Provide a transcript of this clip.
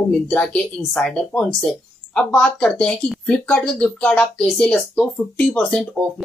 मिंत्रा के insider point से। अब बात करते हैं कि फ्लिपकार्ट का गिफ्ट कार्ड आप कैसे ले सकते हो 50% ऑफ।